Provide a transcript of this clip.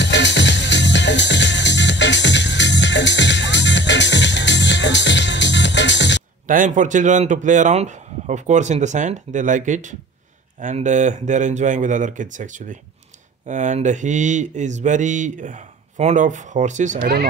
Time for children to play around, of course, in the sand. They like it, and they are enjoying with other kids actually. And he is very fond of horses. I don't know.